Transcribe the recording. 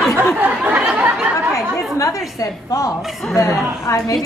Okay, his mother said false, but I maybe.